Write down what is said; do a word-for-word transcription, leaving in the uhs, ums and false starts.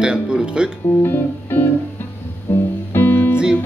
Un peu le truc.